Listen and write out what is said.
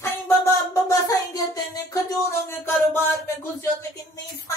बाबा बाबा साईं कहते हैं खजूरों के कारोबार में घुस जाओ, लेकिन नहीं।